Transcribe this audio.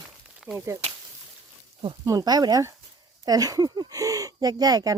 นี่เถอะ โอ้หมุนไปบ่เดี๋ยว แต่ แยกย้ายกัน